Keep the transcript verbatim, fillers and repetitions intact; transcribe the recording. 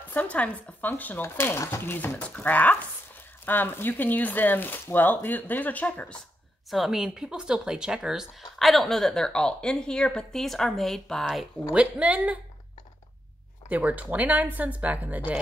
Sometimes functional things. You can use them as crafts. Um, you can use them, well, these, these are checkers. So, I mean, people still play checkers. I don't know that they're all in here, but these are made by Whitman. They were twenty-nine cents back in the day.